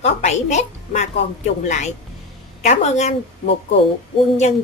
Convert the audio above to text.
Có 7 mét mà còn chùng lại. Cảm ơn anh, một cụ quân nhân.